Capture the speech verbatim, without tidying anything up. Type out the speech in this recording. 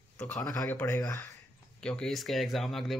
तो खाना खा के पढ़ेगा क्योंकि इसके एग्ज़ाम अगले।